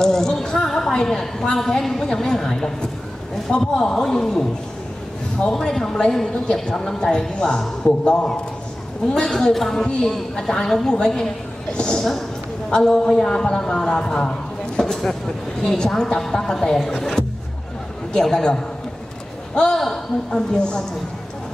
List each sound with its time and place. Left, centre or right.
0.0 s a sound: centre
1.0 s a man's voice: centre
18.1 s a man's voice: centre